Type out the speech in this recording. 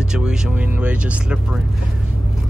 Situation where it's just slippery.